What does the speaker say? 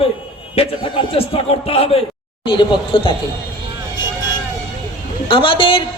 বেঁচে থাকার চেষ্টা করতে হবে। নিরপেক্ষতাকে আমাদের।